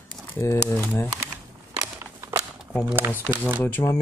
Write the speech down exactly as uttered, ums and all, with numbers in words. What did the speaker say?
É, né? Como as coisas andam ultimamente.